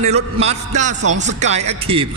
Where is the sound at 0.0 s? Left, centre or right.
Centre.